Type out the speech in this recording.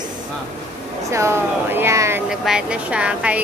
So, ayan, nagbayad na siya kay